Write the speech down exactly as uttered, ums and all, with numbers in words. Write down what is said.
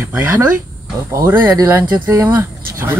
Payahan euy. Oh, power ya di lanceuk teh ya mah.